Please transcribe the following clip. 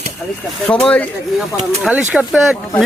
সবাই খালিশ কাটতে।